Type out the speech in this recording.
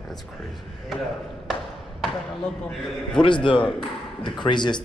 That's crazy. But a local. What is the craziest